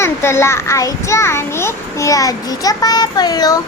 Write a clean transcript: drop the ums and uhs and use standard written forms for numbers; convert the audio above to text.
नंतरला आईच्या आणि आजीच्या पाया पडलो.